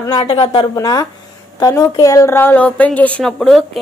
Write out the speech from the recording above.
కర్ణాటక తరపున. తను KL Rahul open చేసినప్పుడు.